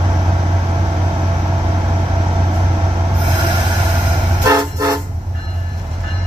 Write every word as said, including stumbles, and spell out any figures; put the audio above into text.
(no speech)